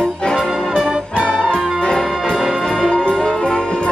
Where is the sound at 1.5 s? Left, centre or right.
Centre.